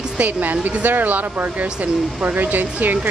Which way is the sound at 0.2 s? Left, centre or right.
Right.